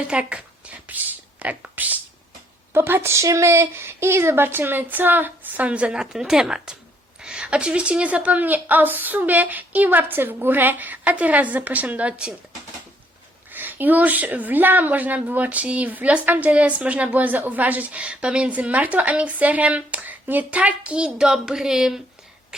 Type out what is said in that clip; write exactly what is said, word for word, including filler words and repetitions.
Tak, psz, tak psz, popatrzymy i zobaczymy, co sądzę na ten temat. Oczywiście nie zapomnij o subie i łapce w górę, a teraz zapraszam do odcinka. Już w L A można było, czyli w Los Angeles można było zauważyć pomiędzy Martą a Mikserem nie taki dobry.